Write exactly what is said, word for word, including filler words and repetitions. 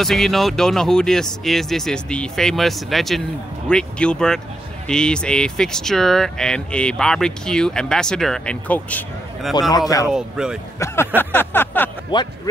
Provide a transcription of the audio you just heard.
Those of you know don't know who this is, this is the famous legend Rick Gilbert. He's a fixture and a barbecue ambassador and coach. for And I'm not all that NorCal. old, really. What,